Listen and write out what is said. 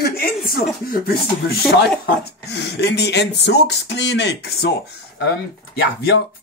Entzug, bist du bescheuert? In die Entzugsklinik. So, ja, wir.